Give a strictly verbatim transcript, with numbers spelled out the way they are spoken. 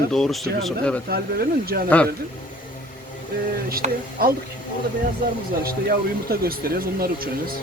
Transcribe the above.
Doğru söylüyorsun. Evet. Cihan'da, Talibe vermedim, Cihan'a Ha. verdim. Ee, işte aldık. Orada beyazlarımız var. İşte yavru yumurta gösteriyoruz. Onları uçuracağız.